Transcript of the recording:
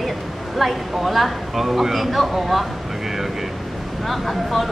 Like 我啦，我會啊。我見到我啊， OK。然後 unfollow。